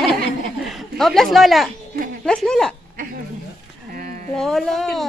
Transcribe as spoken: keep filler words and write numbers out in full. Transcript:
Oh, bless Lola. Bless Lola. Lola.